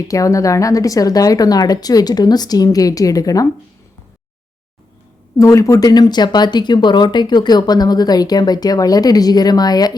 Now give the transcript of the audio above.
വയ്ക്കാവുന്നതാണ്. എന്നിട്ട് ചെറുതായിട്ടൊന്ന് അടച്ചു വെച്ചിട്ടൊന്ന് സ്റ്റീം കയറ്റിയെടുക്കണം. നൂൽപുട്ടിനും ചപ്പാത്തിക്കും പൊറോട്ടയ്ക്കും ഒക്കെ ഒപ്പം നമുക്ക് കഴിക്കാൻ പറ്റിയ വളരെ രുചികരമായ